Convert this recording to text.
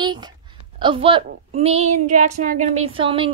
Of what me and Jaxon are going to be filming.